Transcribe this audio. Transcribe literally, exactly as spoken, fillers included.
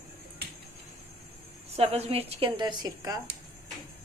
सब्ज़ मिर्च के अंदर सिरका।